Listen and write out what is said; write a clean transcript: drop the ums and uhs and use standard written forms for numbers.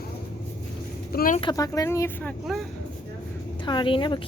Bunların kapakları niye farklı? Tarihine bakayım.